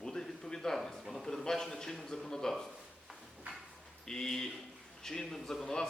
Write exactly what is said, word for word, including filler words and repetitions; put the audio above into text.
Буде відповідальність, вона передбачена чинним законодавством. І чинним законодавством.